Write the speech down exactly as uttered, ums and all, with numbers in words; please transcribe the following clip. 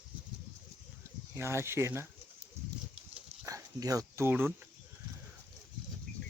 हे अशी आहे ना, घ्या तोडून.